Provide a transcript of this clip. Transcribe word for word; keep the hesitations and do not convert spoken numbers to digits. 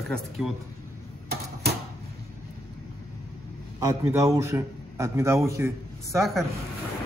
Как раз таки вот от медовуши, от медовухи сахар.